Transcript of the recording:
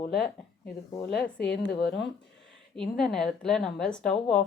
இது போல் சேர்ந்து வரும். இந்த நேரத்தில் நம்ம ஸ்டவ் ஆஃப்.